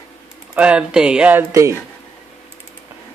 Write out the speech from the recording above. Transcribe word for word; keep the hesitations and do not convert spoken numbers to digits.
Empty, empty.